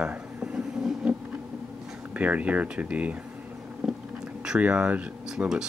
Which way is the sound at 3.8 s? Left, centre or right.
Centre.